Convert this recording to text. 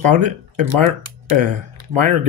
Found it, and minor.